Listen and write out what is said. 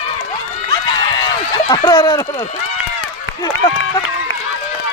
अरे अरे अरे अरे.